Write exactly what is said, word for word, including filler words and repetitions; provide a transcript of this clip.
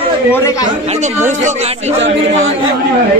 अरे तो मूछ तो काटनी चाहिए।